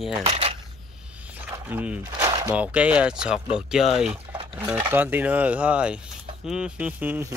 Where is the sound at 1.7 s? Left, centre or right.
Centre.